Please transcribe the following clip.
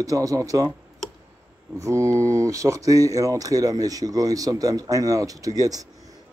De temps en temps, vous sortez et rentrez la mèche. You're going sometimes in and out to get.